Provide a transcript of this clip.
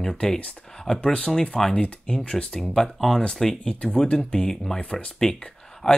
Your taste. I personally find it interesting, but honestly it wouldn't be my first pick. I